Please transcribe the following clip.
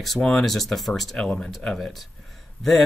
X1 is just the first element of it. Then